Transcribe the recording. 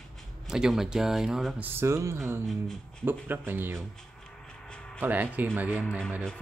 Nói chung là chơi nó rất là sướng hơn PUBG rất là nhiều. Có lẽ khi mà game này mà được.